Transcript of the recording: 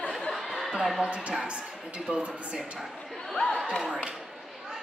But I multitask. I do both at the same time. Don't worry.